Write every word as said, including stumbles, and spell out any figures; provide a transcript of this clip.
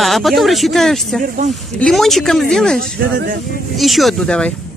А потом рассчитаешься. Лимончиком сделаешь? Да-да-да. Еще одну давай.